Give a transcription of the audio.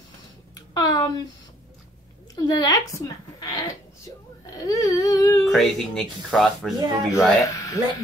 The next match. Crazy Nikki Cross versus Ruby Riott. Let